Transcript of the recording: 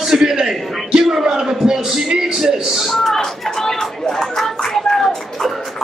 Sibille, give her a round of applause. She needs this.